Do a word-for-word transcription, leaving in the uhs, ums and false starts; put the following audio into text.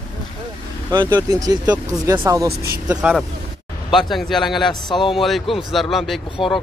o'n to'rtinchi yil to'qqizga savdosi pishibdi qarib. Barchangizga alangali assalomu alaykum. Sizlar bilan Bek Buxoro.